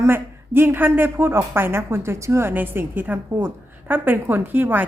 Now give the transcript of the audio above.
ยิ่งท่านได้พูดออกไปนะคนจะเชื่อในสิ่งที่ท่านพูด ท่านเป็นคนที่วา